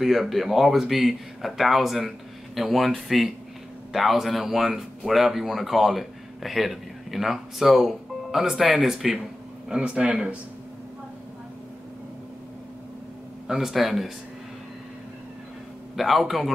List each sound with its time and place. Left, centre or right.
0.0 s speech: centre
9.7 s speech: right
13.5 s speech: centre
16.0 s speech: centre